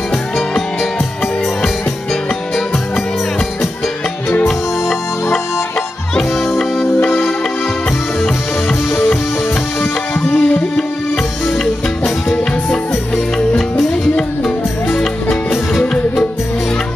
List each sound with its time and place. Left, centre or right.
4.5 s music: centre
10.2 s music: left